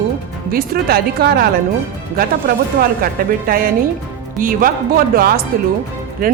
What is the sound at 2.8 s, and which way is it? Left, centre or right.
A man's voice, right.